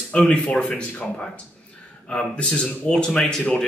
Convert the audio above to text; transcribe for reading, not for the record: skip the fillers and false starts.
Only for Affiniti Compact. This is an automated audio